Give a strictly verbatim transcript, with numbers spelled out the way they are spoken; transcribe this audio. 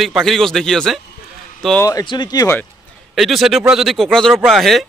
পাখিৰি গছ দেখি আছে। তো একচুৱেলি কি হয়, এইটো ছাইডৰ পৰা যদি কোকৰাঝাৰৰ পৰা আহে।